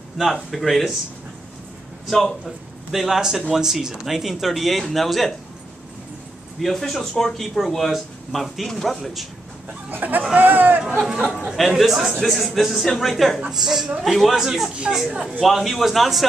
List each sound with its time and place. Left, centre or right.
0.2 s speech: centre
2.0 s speech: centre
2.9 s speech: centre
6.6 s speech: centre
9.8 s speech: right
10.3 s a sound: right
11.5 s speech: centre
13.5 s speech: centre